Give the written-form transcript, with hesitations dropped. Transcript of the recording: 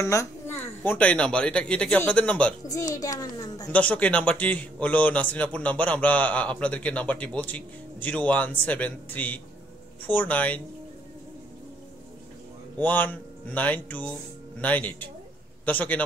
না? না। কোনটা এই নাম্বার? এটা কি আপনাদের নাম্বার? জি, এটা আমার নাম্বার। দর্শক, এই নাম্বারটি হলো নাসরিন আপুর নাম্বার। আমরা আপনাদেরকে নাম্বারটি বলছি, 01734919298। দর্শক, এই